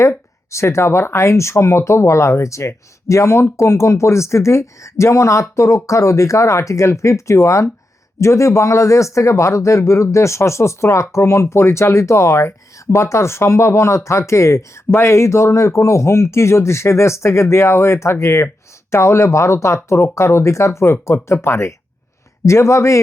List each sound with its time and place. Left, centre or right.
0.5 s speech: left